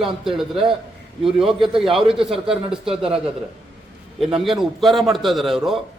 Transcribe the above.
ಅಂತ ಹೇಳಿದ್ರೆ ಇವ್ರ ಯೋಗ್ಯತೆಗೆ ಯಾವ ರೀತಿ ಸರ್ಕಾರ ನಡೆಸ್ತಾ ಇದ್ದಾರೆ? ಹಾಗಾದ್ರೆ ಏನು ನಮಗೇನು ಉಪಕಾರ ಮಾಡ್ತಾ ಇದ್ದಾರೆ ಅವರು?